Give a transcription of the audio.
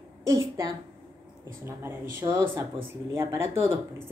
Esta es una maravillosa posibilidad para todos, por eso.